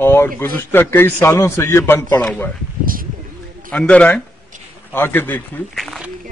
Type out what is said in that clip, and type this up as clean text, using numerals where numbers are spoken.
और गुज़श्ता कई सालों से ये बंद पड़ा हुआ है। अंदर आए, आके देखिए।